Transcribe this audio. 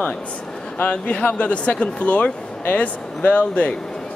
And we have got a second floor as well there.